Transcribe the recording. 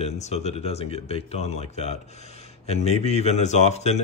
So that it doesn't get baked on like that. And maybe even as often